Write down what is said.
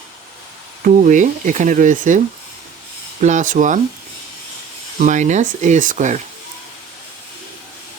Two এ, এখানে রয়েছে plus one minus a square।